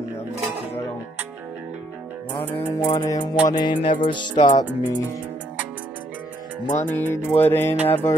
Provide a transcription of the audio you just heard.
Because I don't. Running, wanting, wanting, never stop me. Money wouldn't ever.